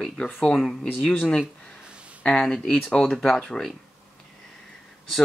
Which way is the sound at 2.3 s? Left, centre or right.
Centre.